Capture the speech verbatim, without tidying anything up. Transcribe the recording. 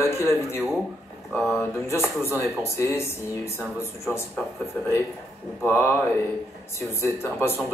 Liker la vidéo, euh, de me dire ce que vous en avez pensé, si c'est un de vos Jurassic Park préféré ou pas, et si vous êtes impatient de